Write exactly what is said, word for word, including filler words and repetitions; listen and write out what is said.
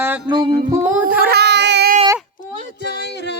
กหนุ่มผู้ ผู้ไทย หัวใจ